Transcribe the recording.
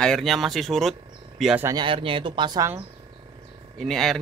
Airnya masih surut, biasanya airnya itu pasang. Ini airnya.